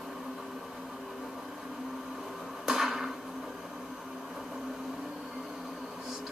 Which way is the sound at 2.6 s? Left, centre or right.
Centre.